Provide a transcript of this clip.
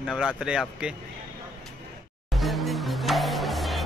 नवरात्रे आपके।